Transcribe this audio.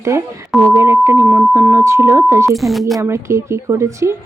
ভোগের একটা নিমন্ত্রণ ছিল, তো সেখানে গিয়ে আমরা কে কি করেছি।